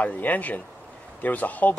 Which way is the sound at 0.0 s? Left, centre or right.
Left.